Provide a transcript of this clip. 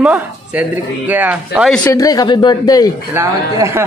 Mo? Cedric, kuya. Oy, Cedric, happy birthday. Salamat kuya.